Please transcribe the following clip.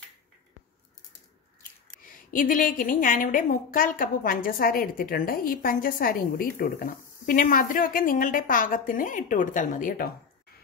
ഇതിലേക്കിനി ഞാനിവിടെ 3/4 കപ്പ് പഞ്ചസാര എടുത്തിട്ടുണ്ട്. ഈ പഞ്ചസാരയും കൂടി ഇട്ട് കൊടുക്കണം. പിന്നെ മധുരമൊക്കെ നിങ്ങളുടെ പാകത്തിന് ഇട്ട് കൊടുത്താൽ മതി കേട്ടോ.